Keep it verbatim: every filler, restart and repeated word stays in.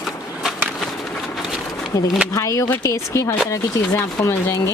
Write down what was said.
ये देखिए भाइयों के टेस्ट की हर तरह की चीज़ें आपको मिल जाएंगी।